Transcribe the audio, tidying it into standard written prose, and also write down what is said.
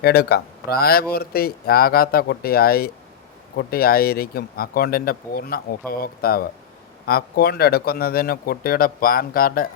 എടുക്കാം. പ്രായപൂർത്തിയാകാത്ത കുട്ടിയായിരിക്കും അക്കൗണ്ടിന്റെ പൂർണ്ണ ഉപഭോക്താവ്. അക്കൗണ്ട് എടുക്കുന്നതിന് കുട്ടിയുടെ പാൻ കാർഡ്.